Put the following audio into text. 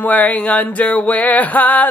Wearing underwear.